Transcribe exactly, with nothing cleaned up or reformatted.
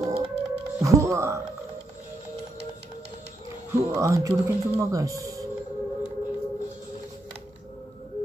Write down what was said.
Wah. Wah, hancurkan semua guys.